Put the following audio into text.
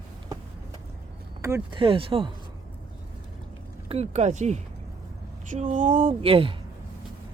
끝에서 끝까지 쭉, 예.